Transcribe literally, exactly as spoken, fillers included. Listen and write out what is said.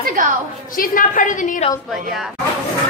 To go. She's not part of the Needles, but yeah.